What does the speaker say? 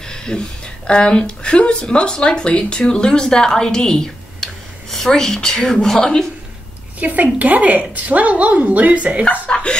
Who's most likely to lose their ID? 3, 2, 1. You forget it, let alone lose it.